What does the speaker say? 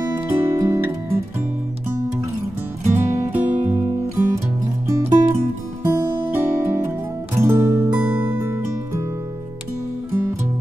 (no speech)